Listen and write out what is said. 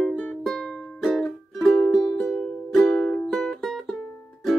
(no speech)